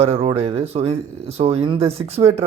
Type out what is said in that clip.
Road இது. So இந்த 6 வே.